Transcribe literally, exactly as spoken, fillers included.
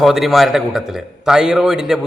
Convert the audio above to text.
സഹോദരിമാരുടെ കൂട്ടത്തിൽ തൈറോയിഡിന്റെ.